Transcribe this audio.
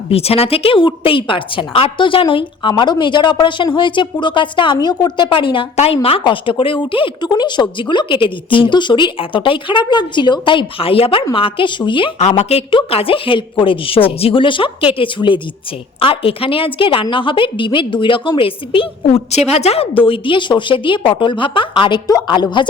বিছানা থেকে উঠতেই পারছে না। আর তো জানোই আমারও মেজর অপারেশন হয়েছে, পুরো কাজটা আমিও করতে পারি না, তাই মা কষ্ট করে উঠে একটুখানি সবজিগুলো কেটে দিচ্ছে। কিন্তু শরীর এতটাই খারাপ লাগছিল, তাই ভাই আবার মাকে শুয়ে আমাকে একটু কাজে হেল্প করে দিচ্ছে, সবজিগুলো সব কেটে ছুলে দিচ্ছে। আর এখানে আজকে রান্না হবে ডিমের দুই রকম রেসিপি, উচ্ছে ভাজা, দই দিয়ে সর্ষে দিয়ে পটল ভাপা, আর একটু আলু ভাজা।